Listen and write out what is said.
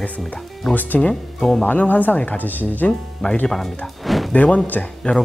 하겠습니다. 로스팅에 너무 많은 환상을 가지시진 말기 바랍니다. 네 번째,